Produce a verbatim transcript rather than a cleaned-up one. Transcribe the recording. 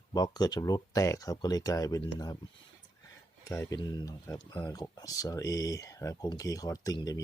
บล็อกเกิดชำรุดแตกครับก็เลยกลายเป็นนะครับ กลายเป็นนะครับเอ่อ สเอ คงเคคอติ่งจะมี